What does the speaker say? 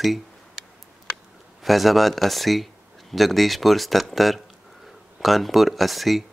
Faizabad 80, Jagdishpur 77, Kanpur 80।